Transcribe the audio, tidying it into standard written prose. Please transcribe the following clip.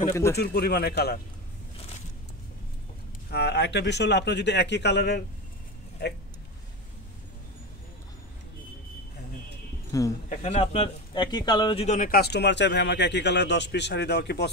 প্রচুর পরিমাণে কালার। আর একটা বিষয় হলো, আপনার যদি একই কালারের এখানে আপনার একই কালারের যদি অনেক কাস্টমার চায়, ভাই আমাকে একই কালারের 10 পিস শাড়ি দেওয়া কি?